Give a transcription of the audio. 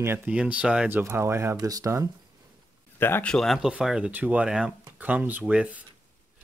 At the insides of how I have this done. The actual amplifier, the 2-watt amp, comes with